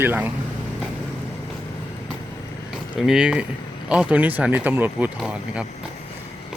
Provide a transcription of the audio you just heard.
หลัง ตรงนี้อ๋อตรงนี้สถานีตำรวจภูธรนะครับ